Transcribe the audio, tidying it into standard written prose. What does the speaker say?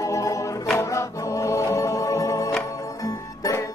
Corazón.